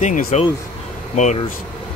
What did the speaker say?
Thing as those motors.